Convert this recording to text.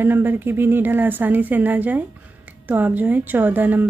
Number की भी needle आसानी से ना जाए तो आप जो है 14 नंबर।